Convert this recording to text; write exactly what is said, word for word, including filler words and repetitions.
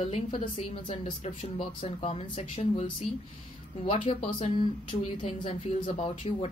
The link for the same is in description box and comment section. We'll see what your person truly thinks and feels about you, what